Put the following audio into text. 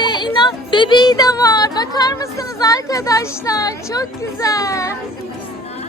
İnan bebeği de var. Bakar mısınız arkadaşlar? Çok güzel.